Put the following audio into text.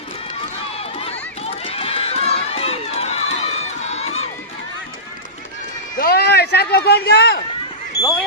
Rồi, sát vào gôn chưa? Lỗi.